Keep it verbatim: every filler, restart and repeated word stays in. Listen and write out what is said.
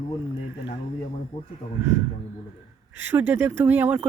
নেটে নাঙ্গলগুড়ি মানে পড়ছে, তখন তোমাকে বলে দেবো। সূর্যদেব, তুমি আমার।